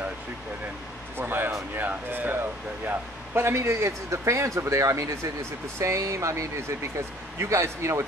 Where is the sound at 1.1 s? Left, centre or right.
Right.